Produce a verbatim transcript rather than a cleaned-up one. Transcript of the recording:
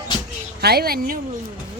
Hi വന്നുള്ളൂ.